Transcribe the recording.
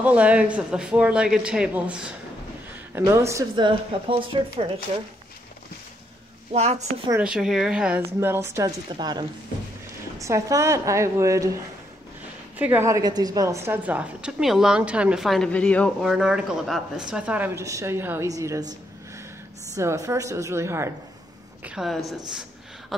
The legs of the four-legged tables and most of the upholstered furniture. Lots of furniture here has metal studs at the bottom. So I thought I would figure out how to get these metal studs off. It took me a long time to find a video or an article about this, so I thought I would just show you how easy it is. So at first it was really hard because it's on